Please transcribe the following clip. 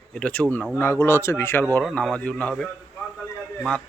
এটা হচ্ছে উন্না, উন্নাগুলো হচ্ছে বিশাল বড় নামাজি উন্না হবে। মাত্র।